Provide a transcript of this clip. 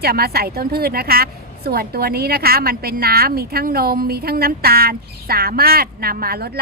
จะมาใส่ต้นพืชนะคะ ส่วนตัวนี้นะคะมันเป็นน้ำมีทั้งนมมีทั้งน้ำตาล สามารถนำมาลด